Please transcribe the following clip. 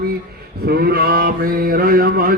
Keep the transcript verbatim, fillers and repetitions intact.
सुरामेरयम।